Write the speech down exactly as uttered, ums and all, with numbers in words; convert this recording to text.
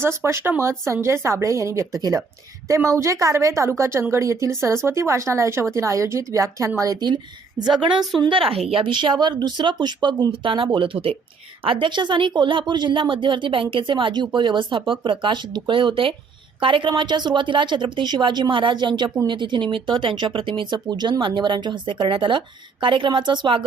असं स्पष्ट मत संजय साबळे यांनी व्यक्त केलं. ते मौजे कार्वे, तालुका चंदगड येथील सरस्वती वाचनालयाच्या वतीनं आयोजित व्याख्यानमालेतील जगणं सुंदर आहे या विषयावर दुसरं पुष्प गुंफताना बोलत होते. अध्यक्षस्थानी कोल्हापूर जिल्हा मध्यवर्ती बँकेचे माजी उपव्यवस्थापक प्रकाश दुकळे होते. कार्यक्रमाच्या सुरुवातीला छत्रपती शिवाजी महाराज यांच्या पुण्यतिथीनिमित्त त्यांच्या प्रतिमेचं पूजन मान्यवरांच्या हस्ते करण्यात आलं. कार्यक्रमाचं स्वागत.